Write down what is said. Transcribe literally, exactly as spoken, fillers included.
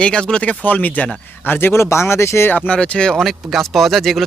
এই গাছগুলো থেকে ফল মিট যায় না। আর যেগুলো বাংলাদেশে আপনার হচ্ছে অনেক গাছ পাওয়া যায় যেগুলো।